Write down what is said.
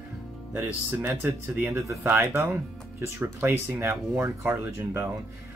that is cemented to the end of the thigh bone, just replacing that worn cartilage and bone.